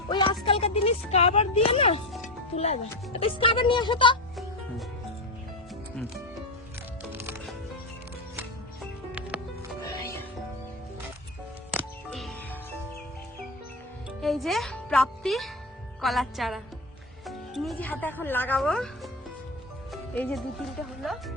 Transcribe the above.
ওই আজকালকার দিনে স্ক্রাবার দিয়ে না তোলা যায়। একটা স্ক্রাবার নিয়ে আসো তো। এই যে প্রাপ্তি কলার চারা নিজে হাতে এখন লাগাবো। এই যে দু তিনটে হলো।